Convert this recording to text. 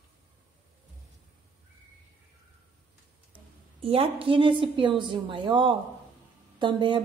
E aqui nesse peãozinho maior, também é